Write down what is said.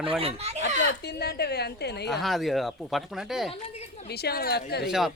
అట్లా వచ్చిందంటే అంతేనా ఇక? ఆహా, అది అప్పు పట్టుకున్నంటే విషయం వస్తది. విషయం.